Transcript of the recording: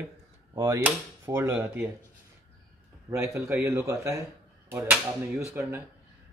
और ये फोल्ड हो जाती है। राइफल का ये लुक आता है और आपने यूज़ करना है।